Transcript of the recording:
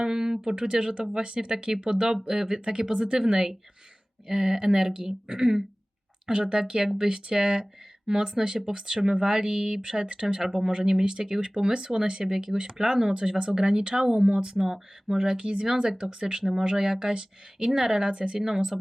Poczucie, że to właśnie w takiej pozytywnej energii, że tak jakbyście mocno się powstrzymywali przed czymś, albo może nie mieliście jakiegoś pomysłu na siebie, jakiegoś planu, coś was ograniczało mocno, może jakiś związek toksyczny, może jakaś inna relacja z inną osobą.